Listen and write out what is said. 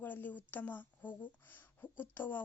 ಉತ್ತಮ.